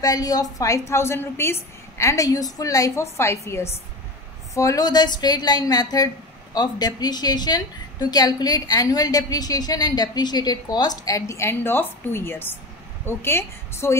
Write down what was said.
Value of 5,000 rupees and a useful life of 5 years. Follow the straight line method of depreciation to calculate annual depreciation and depreciated cost at the end of 2 years. Okay, so